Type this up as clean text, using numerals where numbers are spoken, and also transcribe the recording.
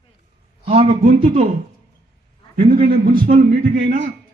ఆమె గొంతుతో, ఎందుకంటే మున్సిపల్ మీటింగ్ అయినా.